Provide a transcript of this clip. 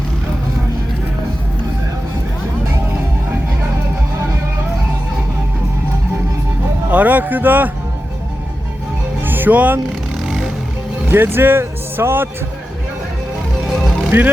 Arakı'da şu an gece saat 1'e.